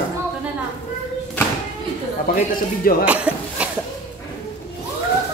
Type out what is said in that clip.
Ito na lang. Papakita sa video ha.